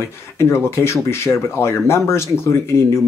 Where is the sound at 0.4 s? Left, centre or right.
Left.